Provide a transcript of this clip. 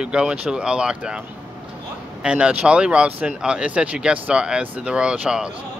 Go into a lockdown. And Charlie Robson is set to guest star as the Royal Charles.